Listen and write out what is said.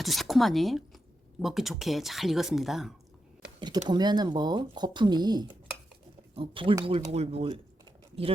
아주 새콤하니 먹기 좋게 잘 익었습니다. 이렇게 보면은 뭐 거품이 부글부글부글부글.